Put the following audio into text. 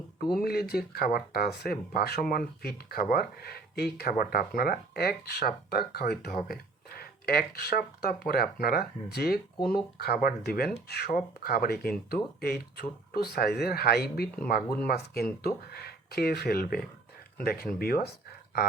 2 মিলি যে খাবারটা আছে, ভাসমান ফিড খাবার, এই খাবারটা আপনারা এক সপ্তাহ খাওয়াইতে হবে। এক সপ্তাহ পরে আপনারা যে কোনো খাবার দিবেন, সব খাবারই কিন্তু এই ছোট্ট সাইজের হাইব্রিড মাগুর মাছ কিন্তু খেয়ে ফেলবে। দেখেন ভিউয়ার্স।